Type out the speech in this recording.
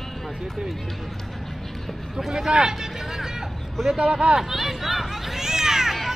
Más 7, 27. ¡Tú, Julieta! ¡Julieta, baja!